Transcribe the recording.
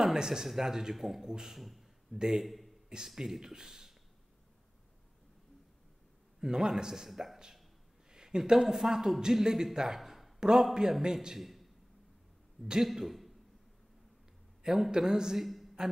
Há necessidade de concurso de espíritos. Não há necessidade. Então, o fato de levitar propriamente dito é um transe.